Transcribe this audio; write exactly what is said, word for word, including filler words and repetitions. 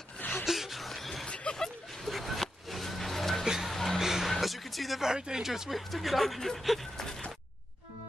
As you can see, they're very dangerous. We have to get out of here.